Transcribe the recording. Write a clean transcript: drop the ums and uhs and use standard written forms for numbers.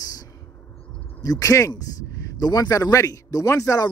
You kings, the ones that are ready, the ones that are